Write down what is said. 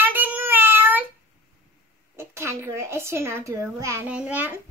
And round. The kangaroo is not do round and round.